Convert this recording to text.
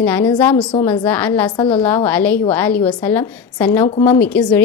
Tunanin za mu so manzon Allah sallallahu alaihi wa alihi wasallam sannan kuma mu ƙi.